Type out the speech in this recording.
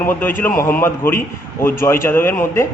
মধ্যে হয়েছিল? মোহাম্মদ ঘুরি ও জয়চাঁদের মধ্যে।